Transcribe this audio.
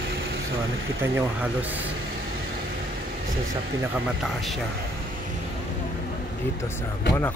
So nakita nyo, halos isa sa pinakamataas siya dito sa Monaco.